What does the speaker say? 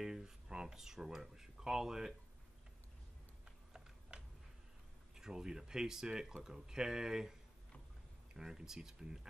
Prompts for what we should call it. Control V to paste it, click OK. And you can see it's been